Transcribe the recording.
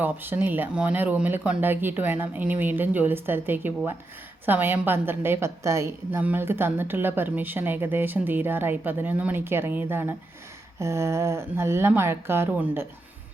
ഓപ്ഷനില്ല. മോനെ റൂമിൽ കൊണ്ടാക്കിയിട്ട് വേണം ഇനി വീണ്ടും ജോലി സ്ഥലത്തേക്ക് പോകാൻ. സമയം 12:10. നമ്മൾക്ക് തന്നിട്ടുള്ള പെർമിഷൻ ഏകദേശം തീരാറായി. 11 മണിക്ക് ഇറങ്ങിയതാണ്. നല്ല മഴക്കാറുമുണ്ട്.